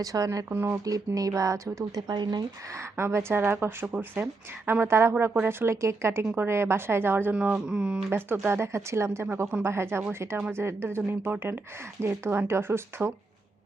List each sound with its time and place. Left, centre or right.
0.0 s speech: right
0.5 s speech: right
0.9 s speech: right
2.0 s speech: right
3.0 s speech: right
7.3 s speech: centre
8.1 s speech: right